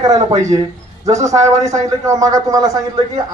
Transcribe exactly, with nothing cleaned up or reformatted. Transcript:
करायला पाहिजे? जसं साहेबांनी सांगितलं किंवा मागा तुम्हाला सांगितलं की.